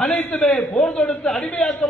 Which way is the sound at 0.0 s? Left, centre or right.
Centre.